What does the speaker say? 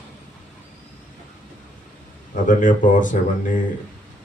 आदरणीय पवार साहेबांनी.